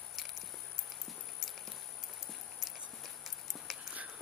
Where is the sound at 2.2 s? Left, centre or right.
Centre.